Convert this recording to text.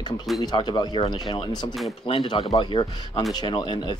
Completely talked about here on the channel, and it's something I plan to talk about here on the channel in a